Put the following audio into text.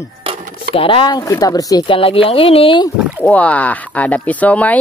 Sekarang kita bersihkan lagi yang ini. Wah, ada pisau main.